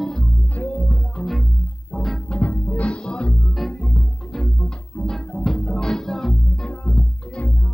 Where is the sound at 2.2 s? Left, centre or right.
Centre.